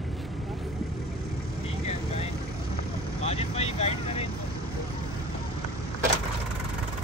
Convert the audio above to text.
ठीक है, जाएं। माजिद भाई गाइड करें।